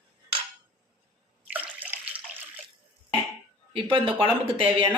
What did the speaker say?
இப்போ இந்த குழம்புக்கு தேவையான